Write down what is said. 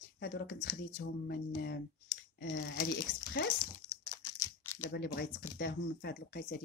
هادو راه كنت خديتهم من AliExpress. دابا اللي بغى يتقداهم في هاد الوقيته.